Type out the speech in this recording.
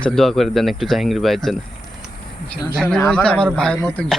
আচ্ছা, দোয়া করে দেন একটু জাহাঙ্গীর ভাইয়ের জন্য। জাহাঙ্গীর ভাই হচ্ছে আমার ভাইয়ের মতো।